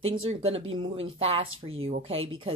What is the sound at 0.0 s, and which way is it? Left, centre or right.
A woman's voice, right.